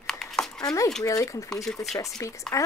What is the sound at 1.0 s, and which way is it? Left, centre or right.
Speech, left.